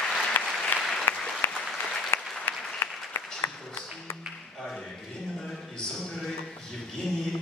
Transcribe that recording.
Чайковский, ария Гремина из оперы «Евгений